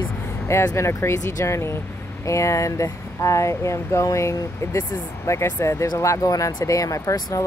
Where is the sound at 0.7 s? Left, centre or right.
Left.